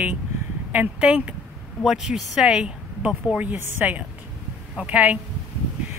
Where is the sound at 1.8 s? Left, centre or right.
Centre.